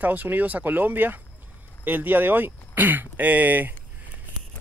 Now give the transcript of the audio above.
Estados Unidos a Colombia el día de hoy.